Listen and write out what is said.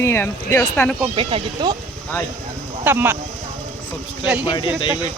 ನಾನು ದೇವಸ್ಥಾನಕ್ಕೆ ಹೋಗ್ಬೇಕಾಗಿತ್ತು. ತಮ್ಮ. ಸಬ್ಸ್ಕ್ರೈಬ್ ಮಾಡಿ ದಯವಿಟ್ಟು.